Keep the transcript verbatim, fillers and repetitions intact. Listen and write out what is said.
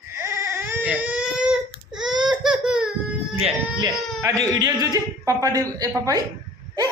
એ લે લે, આ જો ઈડિયો જોજે પપ્પા દે. એ પપ્પા.